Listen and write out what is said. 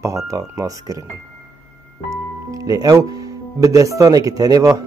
bihata naskirinê. Lê ew bi destanekî tenê ve.